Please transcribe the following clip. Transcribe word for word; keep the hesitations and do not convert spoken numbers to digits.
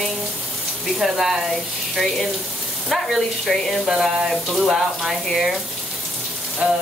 Because I straightened, not really straightened, but I blew out my hair. Uh,